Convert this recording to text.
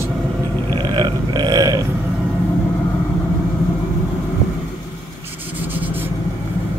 Järve.